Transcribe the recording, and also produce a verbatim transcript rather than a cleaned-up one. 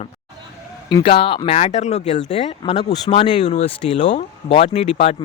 ఇంకా మ్యాటర్లోకి వెళ్తే మనకు ఉస్మానియా యూనివర్సిటీలో బాటనీ డిపార్ట్మెంట్.